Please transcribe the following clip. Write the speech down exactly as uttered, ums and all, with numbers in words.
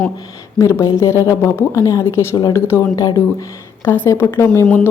మీరు బయలుదేరారా బాబు అని ఆదికేశవులు అడుగుతూ ఉంటాడు. కాసేపట్లో మీ ముందు.